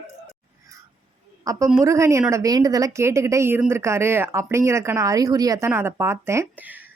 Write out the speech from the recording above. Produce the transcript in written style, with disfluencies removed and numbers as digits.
அப்போ முருகன் என்னோடய வேண்டுதலை கேட்டுக்கிட்டே இருந்திருக்காரு அப்படிங்கிறதுக்கான அறிகுறியாக தான் நான் அதை பார்த்தேன்.